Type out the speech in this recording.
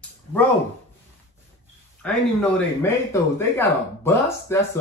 Bro, I didn't even know they made those. They got a bus that's